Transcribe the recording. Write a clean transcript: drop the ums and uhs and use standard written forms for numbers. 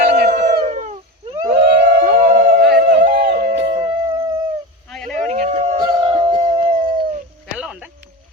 വെള്ളമുണ്ട്.